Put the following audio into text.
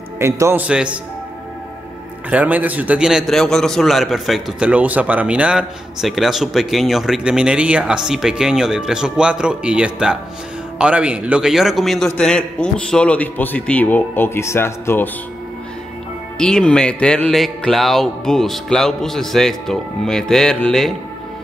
Entonces, realmente si usted tiene 3 o 4 celulares, perfecto. Usted lo usa para minar, se crea su pequeño rig de minería, así pequeño de 3 o 4 y ya está. Ahora bien, lo que yo recomiendo es tener un solo dispositivo o quizás dos y meterle Cloudboost. Cloudboost es esto, meterle